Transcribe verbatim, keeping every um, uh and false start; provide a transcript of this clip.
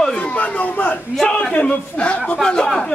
C'est pas normal. Soki me fou. Papa.